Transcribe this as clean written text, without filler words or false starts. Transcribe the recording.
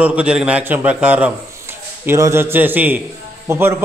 వరకు జరిగిన యాక్షన్ ప్రకారం ఈరోజు వచ్చేసి 30 రూపాయలు.